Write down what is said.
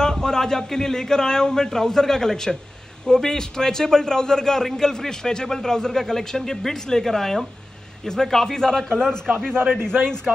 और आज आपके लिए लेकर आया हूं मैं ट्राउजर का कलेक्शन, वो भी स्ट्रेचेबल ट्राउजर का, wrinkle free stretchable trouser का कलेक्शन के बिट्स लेकर आए हम। इसमें काफ़ी सारा कलर्स, काफ़ी सारे डिजाइन्स,